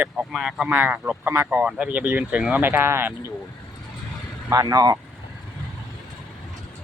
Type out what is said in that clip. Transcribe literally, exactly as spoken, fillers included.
ออกมาเข้ามาหลบเข้ามาก่อน ถ้าจะไปยืนถึงก็ไม่ได้ มันอยู่ บ้านนอก